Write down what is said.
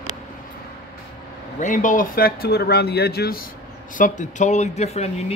Rainbow effect to it around the edges. Something totally different and unique.